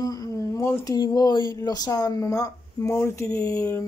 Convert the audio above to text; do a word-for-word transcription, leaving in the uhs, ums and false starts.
Molti di voi lo sanno, ma molti di,